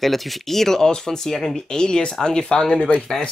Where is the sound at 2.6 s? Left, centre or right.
Centre.